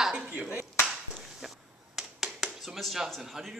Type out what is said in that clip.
Thank you. So, Miss Johnson, how did you